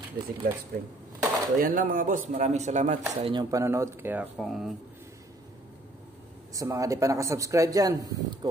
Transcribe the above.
Basic blood spring. So yan lang mga boss, maraming salamat sa inyong panonood. Kaya kung sa mga di pa nakasubscribe dyan,